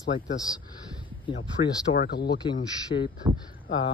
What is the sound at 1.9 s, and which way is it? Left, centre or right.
Speech, left.